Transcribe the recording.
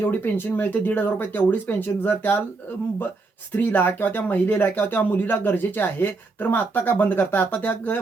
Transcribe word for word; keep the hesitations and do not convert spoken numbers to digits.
जेवढी पेन्शन मिळते दीड हजार रुपये, तेवढीच पेन्शन जर त्या अ, ब- स्त्रीला किंवा त्या महिलेला किंवा त्या मुलीला गरजेचे आहे, तर मग आत्ता का बंद करताय? आता त्या ग-